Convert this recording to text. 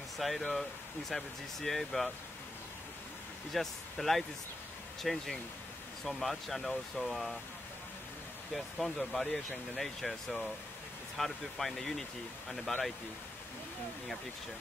Inside of the GCA, but it's just the light is changing so much, and also there's tons of variation in the nature, so it's hard to find the unity and the variety in a picture.